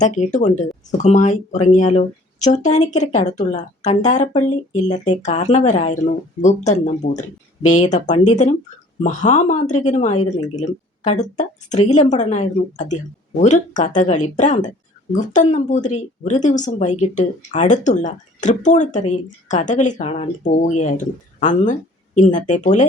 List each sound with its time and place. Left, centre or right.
0.0 s speech: left